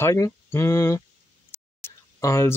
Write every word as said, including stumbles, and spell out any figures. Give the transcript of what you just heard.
Zeigen. Hm. Also.